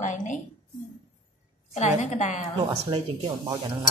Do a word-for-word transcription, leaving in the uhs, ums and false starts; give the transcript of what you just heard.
ន្លែងនេះកន្លែងហ្នឹងកដាល នោះអាស្លេកជាងគេអូនបោចអាហ្នឹង។